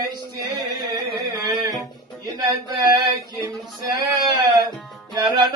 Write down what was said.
Geçti, yine de kimse.